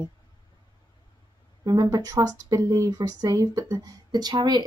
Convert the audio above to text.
Remember, trust, believe, receive. But the Chariot